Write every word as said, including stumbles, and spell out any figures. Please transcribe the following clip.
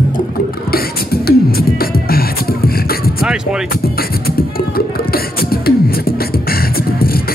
Nice, buddy.